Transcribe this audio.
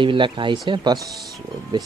এইবিলাক আহিছে বাছ।